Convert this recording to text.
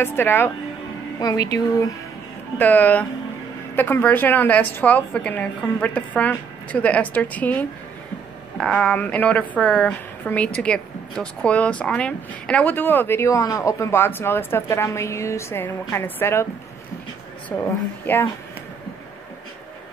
Test it out when we do the conversion on the S12. We're gonna convert the front to the S13 in order for me to get those coils on it. And I will do a video on the open box and all the stuff that I'm gonna use and what kind of setup. So yeah.